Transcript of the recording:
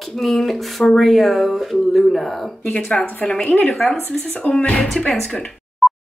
Min Foreo Luna. Jag kan tyvärr inte följa med in i duschen så vi ses om typ en sekund.